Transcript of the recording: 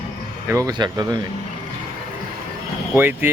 हे बघू शकता तुम्ही, कोयती.